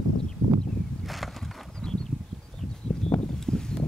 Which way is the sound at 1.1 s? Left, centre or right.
Centre.